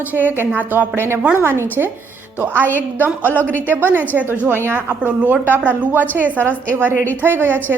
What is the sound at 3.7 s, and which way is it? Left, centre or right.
A woman's voice, right.